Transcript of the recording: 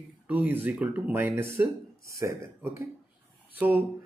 2 is equal to minus 7. Okay, so